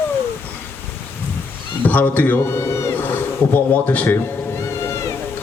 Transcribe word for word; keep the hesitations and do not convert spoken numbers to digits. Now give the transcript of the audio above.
ভারতীয় উপমহাদেশে।